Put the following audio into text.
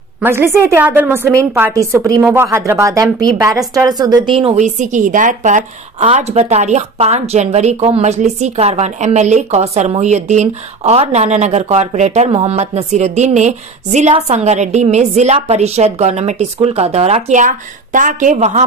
मजलिस Ittehadul Muslimeen party supremo व Hyderabad MP barrister Asaduddin Owaisi की हिदायत पर आज बतारीख 5 जनवरी को मजलिसी कारवान MLA Kausar Mohiuddin और नानानगर कॉरपोरेटर मोहम्मद नसीरुद्दीन ने जिला संगारेड्डी में जिला परिषद गवर्नमेंट स्कूल का दौरा किया ताकि वहां।